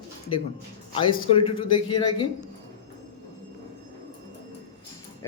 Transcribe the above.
দেখুন, আইস কোয়ালিটি একটু দেখিয়ে রাখি।